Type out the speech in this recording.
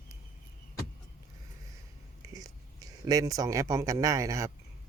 เล่น 2 แอปพร้อมกันได้นะครับ